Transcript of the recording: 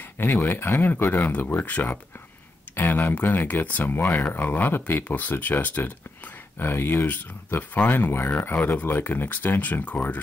Anyway, I'm going to go down to the workshop and I'm going to get some wire. A lot of people suggested use the fine wire out of like an extension cord or